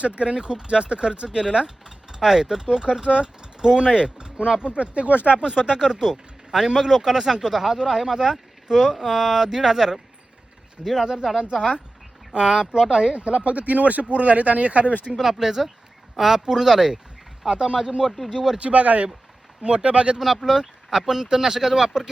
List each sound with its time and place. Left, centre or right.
0.0 s speech: right
0.3 s speech: right
2.1 s speech: centre; by 5.2 s right
5.4 s speech: right
8.3 s a sound: right
8.8 s speech: centre
13.1 s speech: right
15.1 s speech: centre
17.7 s speech: right
18.6 s speech: right
19.6 s speech: right
20.1 s speech: centre
20.9 s speech: centre